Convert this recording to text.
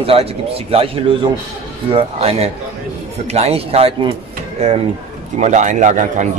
Seite gibt es die gleiche Lösung für Kleinigkeiten, die man da einlagern kann.